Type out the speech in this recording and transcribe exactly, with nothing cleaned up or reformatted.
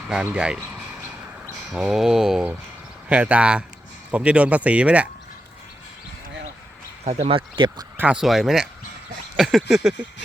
งานใหญ่ โอ้ ตา ผมจะโดนภาษีไหมเนี่ย เขาจะมาเก็บค่าสวยไหมเนี่ย